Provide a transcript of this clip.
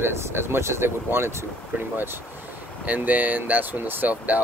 As much as they would want it to, pretty much. And then that's when the self-doubt.